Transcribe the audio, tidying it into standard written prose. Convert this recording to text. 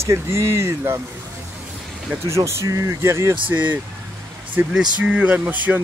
Ce qu'elle dit, il a toujours su guérir ses blessures émotionnelles.